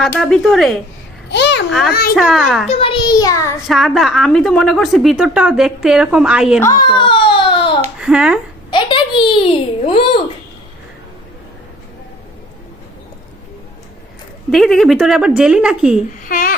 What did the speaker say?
সাদা ভিতরে। আচ্ছা। সাদা, আমি তো মনে করছি ভিতরটাও দেখতে এরকম আইয়ের মতো। হ্যাঁ, এটা কি মুখ? দেখি দেখি, ভিতরে আবার জেলি নাকি? হ্যাঁ।